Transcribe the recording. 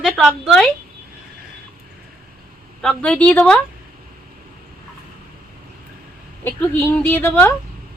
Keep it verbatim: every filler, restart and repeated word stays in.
টক দই, টক দই দিয়ে দেবো, একটু হিং দিয়ে দেবো।